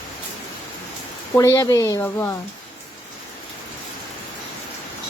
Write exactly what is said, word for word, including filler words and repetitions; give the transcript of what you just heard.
পড়ে যাবে বাবা।